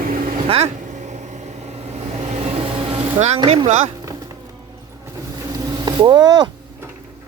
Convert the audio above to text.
ฮะ รางมิมเหรอ โอ้